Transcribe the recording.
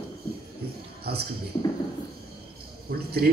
He asked me. Only 3